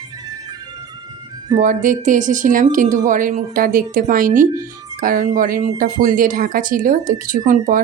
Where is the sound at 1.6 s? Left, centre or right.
Right.